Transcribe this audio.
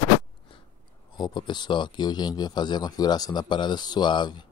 Opa pessoal, aqui hoje a gente vai fazer a configuração da parada suave.